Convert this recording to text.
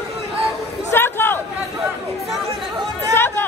Circle! Circle!